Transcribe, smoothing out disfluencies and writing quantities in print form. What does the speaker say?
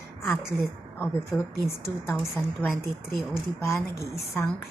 Athlete of the Philippines 2023. O di ba, nag-iisang